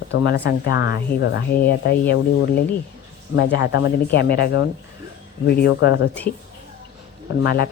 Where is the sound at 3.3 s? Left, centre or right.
Left.